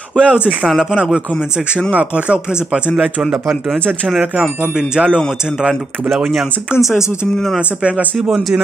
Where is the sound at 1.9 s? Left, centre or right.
Right.